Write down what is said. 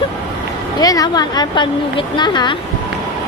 Yan ha, 1 hour panugit na ha.